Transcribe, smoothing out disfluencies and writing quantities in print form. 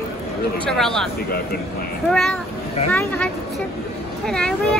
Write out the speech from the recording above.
Really Torella. Big open plan. Torella. Okay. Can I be